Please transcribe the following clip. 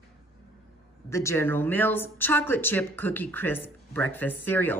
The General Mills Chocolate Chip Cookie Crisp Breakfast Cereal.